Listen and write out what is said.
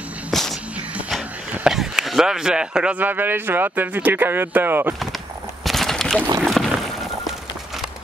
Dobrze, rozmawialiśmy o tym kilka minut temu.